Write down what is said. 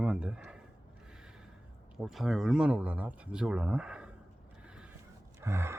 위험한데. 오늘 밤에 얼마나 올라나? 밤새 올라나?